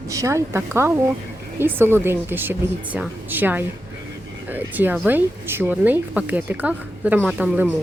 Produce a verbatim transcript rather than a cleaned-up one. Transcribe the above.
Чай та каву і солоденьке ще, дивіться, чай Тіавей чорний в пакетиках з ароматом лимону.